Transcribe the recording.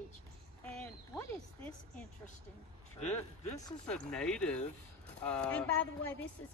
And what is this interesting tree? This is a native. And by the way, this is